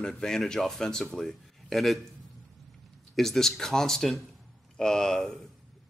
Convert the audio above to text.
Advantage offensively. And it is this constant